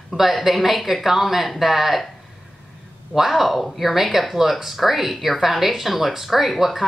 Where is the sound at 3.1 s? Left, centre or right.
Centre.